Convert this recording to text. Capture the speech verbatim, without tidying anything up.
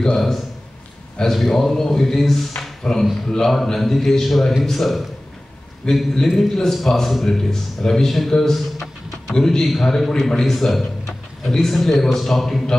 Because, as we all know, it is from Lord Nandikeshwara himself with limitless possibilities. Ravi Shankar's Guruji Karaikudi Mani sir, recently I was talking,